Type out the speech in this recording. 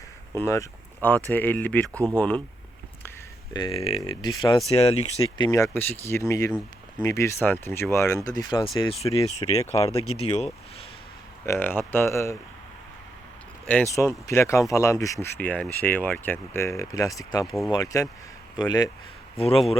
Bunlar AT51 Kumho'nun diferansiyel yüksekliğim yaklaşık 20-21 santim civarında. Diferansiyeli sürüye sürüye karda gidiyor. Hatta en son plakam falan düşmüştü yani şey varken, plastik tampon varken böyle vura vura.